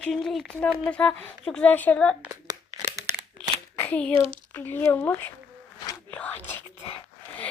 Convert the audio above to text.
Çünkü içinden mesela çok güzel şeyler çıkıyor biliyormuş. Lol çıktı.